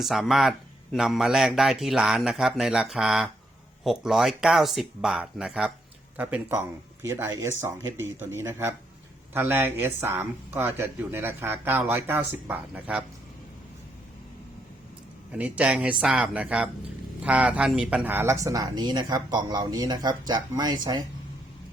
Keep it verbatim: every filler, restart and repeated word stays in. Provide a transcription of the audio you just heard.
สามารถนำมาแลกได้ที่ร้านนะครับ ในราคา หกร้อยเก้าสิบ บาทนะครับ ถ้าเป็นกล่อง พี เอส ไอ เอส สอง HD ตัวนี้นะครับ ถ้าแลก เอส สาม ก็จะอยู่ในราคา เก้าร้อยเก้าสิบ บาทนะครับ อันนี้แจ้งให้ทราบนะครับ ถ้าท่านมีปัญหาลักษณะนี้นะครับ กล่องเหล่านี้นะครับจะไม่ใช้